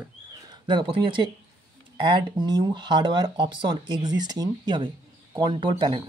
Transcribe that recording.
দেখো, প্রথমে আছে add new hardware option exist in কী হবে? Control panel.